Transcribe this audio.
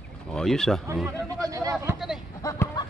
Ayos ah. Oh.